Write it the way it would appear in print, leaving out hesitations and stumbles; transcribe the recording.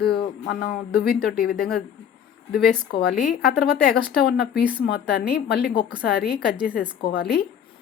మనం దువ్వినతోటి ఈ విధంగా దువ్వేసుకోవాలి. ఆ తర్వాత ఎగస్ట్రా ఉన్న పీస్ మొత్తాన్ని మళ్ళీ ఇంకొకసారి కట్ చేసేసుకోవాలి.